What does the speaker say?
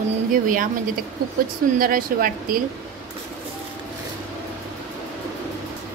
घेऊया, म्हणजे ते खूपच सुंदर असे वाटतील.